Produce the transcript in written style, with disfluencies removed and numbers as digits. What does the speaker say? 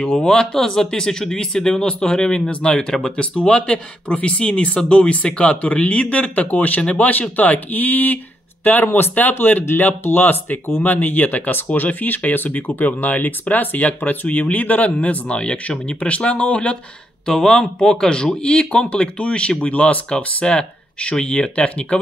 кВт за 1290 гривень, не знаю, треба тестувати. Професійний садовий секатор Лідер, такого ще не бачив. Так, і термостеплер для пластику. У мене є така схожа фішка, я собі купив на AliExpress. Як працює в Лідера, не знаю. Якщо мені прийшле на огляд, то вам покажу. І комплектуючі, будь ласка, все, що є техніка.